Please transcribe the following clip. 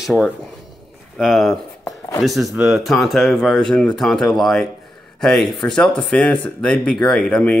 Short. This is the Tonto version, the Tonto Lite. Hey, for self-defense, they'd be great. I mean,